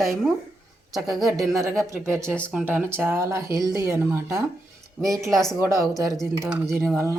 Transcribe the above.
Time చక్కగా డిన్నర్గా prepare చేసుకుంటాను. చాలా హెల్దీ అనమాట. వెయిట్ లాస్ కూడా అవుతారు దీనివలన.